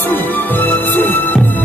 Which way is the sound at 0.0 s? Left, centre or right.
Left.